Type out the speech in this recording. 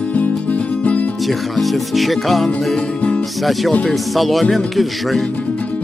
Техасец чеканный сосет из соломинки джин.